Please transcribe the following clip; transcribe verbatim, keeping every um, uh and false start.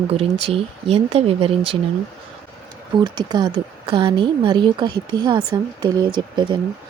గురించి ఎంత వివరించినను పూర్తి కాదు. కానీ మరియొక ఇతిహాసం తెలియజెప్పెదను.